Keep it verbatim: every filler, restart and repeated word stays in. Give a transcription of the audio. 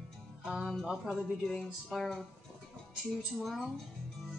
Um, I'll probably be doing Spyro two tomorrow.